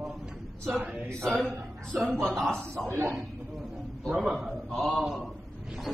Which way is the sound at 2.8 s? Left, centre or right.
Right.